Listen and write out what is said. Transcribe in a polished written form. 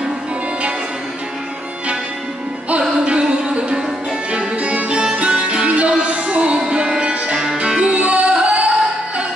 Ai, meu amor, não sorras.